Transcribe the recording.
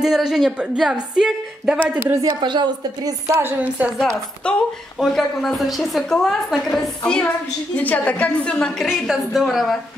День рождения для всех. Давайте, друзья, пожалуйста, присаживаемся за стол. Ой, как у нас вообще все классно, красиво. Девчата, как все накрыто здорово.